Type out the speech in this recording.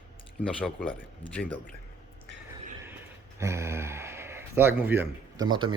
I noszę okulary. Dzień dobry. Tak jak mówiłem, tematem